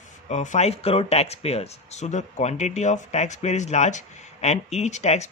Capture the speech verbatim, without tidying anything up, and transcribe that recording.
uh, five crore taxpayers. So the quantity of taxpayer is large and each taxpayer